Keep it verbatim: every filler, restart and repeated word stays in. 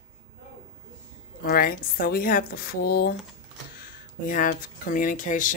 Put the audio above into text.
All right, so we have the Fool, we have communication.